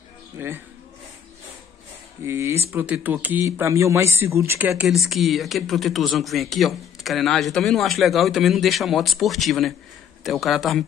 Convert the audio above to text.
né? E esse protetor aqui, pra mim, é o mais seguro de que aquele protetorzão que vem aqui, ó, de carenagem. Eu também não acho legal e também não deixa a moto esportiva, né? Até o cara tava me